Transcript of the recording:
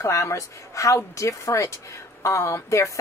Climbers, how different their